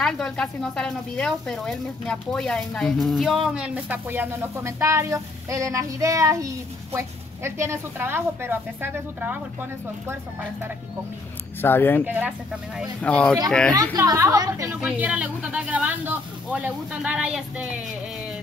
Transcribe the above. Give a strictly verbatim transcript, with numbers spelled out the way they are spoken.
Aldo, él casi no sale en los videos, pero él me, me apoya en la edición, él me está apoyando en los comentarios, él en las ideas y pues él tiene su trabajo, pero a pesar de su trabajo, él pone su esfuerzo para estar aquí conmigo. Está bien. Así que gracias también a él. Ok. Es un gran trabajo porque no cualquiera le gusta estar grabando o le gusta andar ahí este... Eh,